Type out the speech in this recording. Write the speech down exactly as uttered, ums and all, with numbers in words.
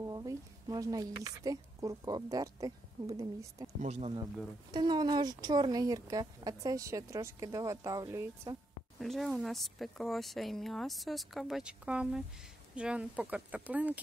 Готовий. Можна їсти, курку обдерти, будемо їсти. Можна не обдирати. Та ну воно ж чорне гірке, а це ще трошки доготавлюється. Вже у нас спеклося і м'ясо з кабачками, вже он по картоплинки.